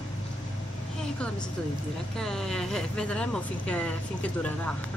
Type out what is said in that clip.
E cosa mi sento di dire? Che vedremo finché durerà.